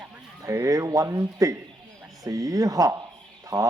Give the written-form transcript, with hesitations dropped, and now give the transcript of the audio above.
เทวันติ สีหทา